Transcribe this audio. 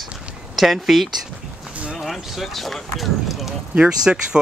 10 feet. Well, I'm 6 foot here, so. You're 6 foot.